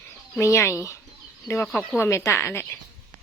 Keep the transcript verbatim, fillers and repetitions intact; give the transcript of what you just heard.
แม่ใหญ่ หรือว่าครอบครัวแม่ตาแหละ